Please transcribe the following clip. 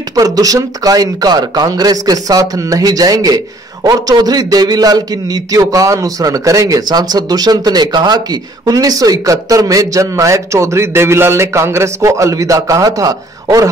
पर दुष्यंत का इनकार, कांग्रेस के साथ नहीं जाएंगे और चौधरी देवीलाल की नीतियों का अनुसरण करेंगे। सांसद दुष्यंत ने कहा कि 1971 में जननायक चौधरी देवीलाल ने कांग्रेस को अलविदा कहा था और